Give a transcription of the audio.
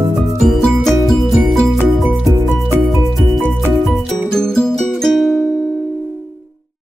(no speech)